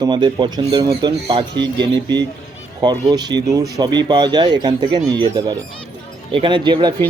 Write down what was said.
তোমাদের পছন্দের মতন পাখি, গিনিপিগ, খরগোশ, ইঁদুর সবই পাওয়া যায়, এখান থেকে নিয়ে যেতে পারো। এখানে জেব্রা।